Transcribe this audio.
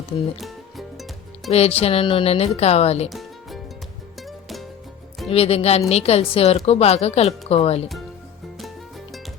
వేరుశెనగ నూనె అనేది కావాలి. ఈ విధంగా అన్నీ కలిసే వరకు బాగా కలుపుకోవాలి.